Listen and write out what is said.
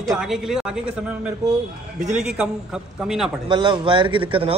आगे के लिए, आगे के समय में मेरे को बिजली की कमी ना पड़े, मतलब वायर की दिक्कत ना हो।